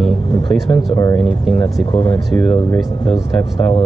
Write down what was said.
Replacements or anything that's equivalent to those type of style.